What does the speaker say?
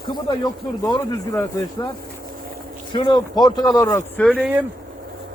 Bakımı da yoktur doğru düzgün arkadaşlar. Şunu portakal olarak söyleyeyim.